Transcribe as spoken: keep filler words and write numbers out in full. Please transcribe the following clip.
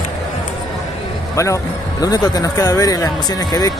Bueno, lo único que nos queda ver es las emociones que dé.